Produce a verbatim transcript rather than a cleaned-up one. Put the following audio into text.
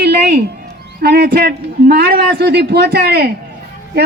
લઈ અને છેક માળવા સુધી પહોંચાડે.